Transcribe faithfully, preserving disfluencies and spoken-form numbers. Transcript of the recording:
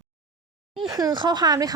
นี่คือข้อความที่